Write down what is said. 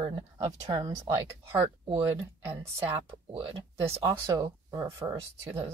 Of terms like heartwood and sapwood. This also refers to the